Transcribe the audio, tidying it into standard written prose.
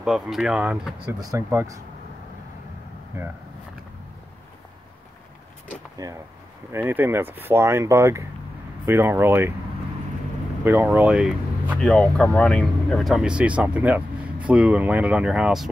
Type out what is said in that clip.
Above and beyond. See the stink bugs? Yeah. Yeah. Anything that's a flying bug, we don't really, you know, come running every time you see something that flew and landed on your house.